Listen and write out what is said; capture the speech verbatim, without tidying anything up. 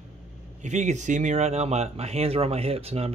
If you can see me right now, my, my hands are on my hips and I'm